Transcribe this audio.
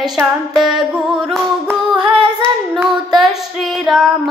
Shanta Guru Guha ಸನ್ನೂತ Shriram.